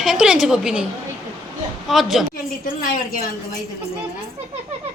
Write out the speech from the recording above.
ಎಂಕುಲು ಎಂಚ ಪೊಪ್ಪಿನಿ ಅಜ್ಜ. ನಾಯಿ ಅಡಿಗೆ ಅಂತ ಮೈಸೂರು.